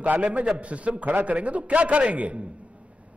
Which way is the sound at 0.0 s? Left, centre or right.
Right.